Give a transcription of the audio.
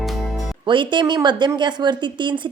व इथे मी मध्यम गॅसवरती 3